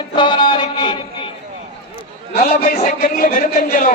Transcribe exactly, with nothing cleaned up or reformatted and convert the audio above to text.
స్థానానికి నలభై సెకండ్లు వెనుకంజలో.